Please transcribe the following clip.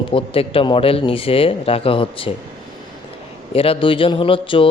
প্রত্যেকটা মডেল নিচে রাখা হচ্ছে। এরা দুইজন হলো চোর।